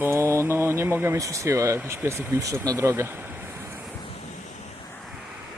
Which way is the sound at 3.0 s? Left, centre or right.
Right.